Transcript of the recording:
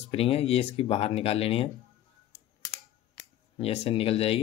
Spring है ये इसकी बाहर निकाल लेनी है, ये ऐसे निकल जाएगी।